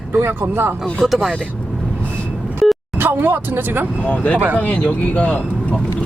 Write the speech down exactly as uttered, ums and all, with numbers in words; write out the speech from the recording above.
농약 검사. 어, 그것도 봐야 돼. 다 온 거 같은데 지금? 어, 내비상엔 여기가 어,